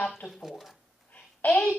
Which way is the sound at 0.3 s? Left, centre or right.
Centre.